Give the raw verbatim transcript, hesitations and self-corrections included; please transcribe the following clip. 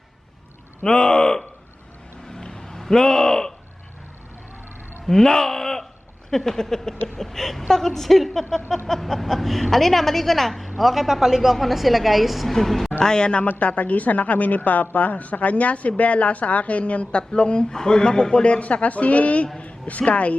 No! No! No! Takot sila. Alina, maligo na. Okay, papaligo ko na sila, guys. Ayan na, magtatagisan na kami ni Papa. Sa kanya, si Bella. Sa akin, yung tatlong makukulit. Saka si Sky.